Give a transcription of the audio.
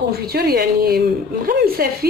Confiture يعني مغمسه فيه.